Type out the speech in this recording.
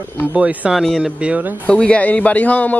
My boy Sonny in the building. Who we got? Anybody home?